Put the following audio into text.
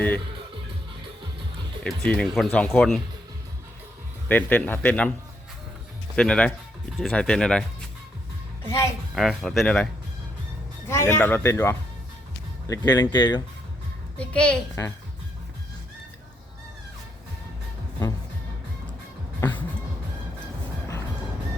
FC หนึ่งคนสองคน เต้นเต้น ถ้าเต้นนำ เต้นอะไร ดีเจไซเต้นอะไร ใช่ เออ เราเต้นอะไร ใช่ เล่นแบบเราเต้นอยู่ เอา ลิเก ลิเกอยู่ ลิเก อ่ะ